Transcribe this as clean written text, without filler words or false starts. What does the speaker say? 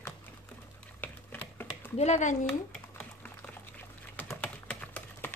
De la vanille.